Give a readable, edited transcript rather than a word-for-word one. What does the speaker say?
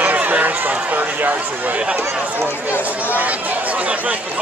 Interference from 30 yards away.